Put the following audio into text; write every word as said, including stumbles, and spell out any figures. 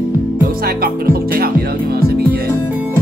Đấu sai cọc thì nó không cháy hỏng gì đâu, nhưng mà nó sẽ bị như thế.